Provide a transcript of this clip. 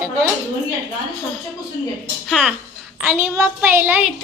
धुवून घेतला आणि स्वच्छ पुसून घेतलं. हां, आणि मग पहिला इथं.